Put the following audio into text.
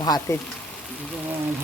ভাতে।